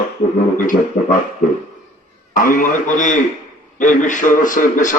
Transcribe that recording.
কোনো কিছু একটা পারত। আমি মনে করি এই বিশ্ব।